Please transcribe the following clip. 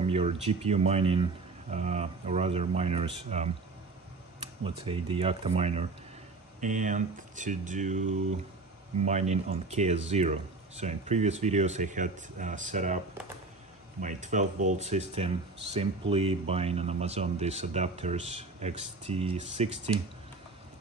Your GPU mining or other miners, let's say the Octominer, and to do mining on KS0. So in previous videos I had set up my 12-volt system simply buying on Amazon these adapters XT60.